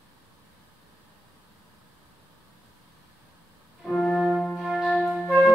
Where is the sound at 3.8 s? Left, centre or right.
Centre.